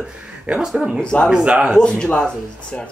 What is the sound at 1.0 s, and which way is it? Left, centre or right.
Speech, centre.